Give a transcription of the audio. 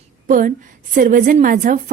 पण सर्वजण माझा.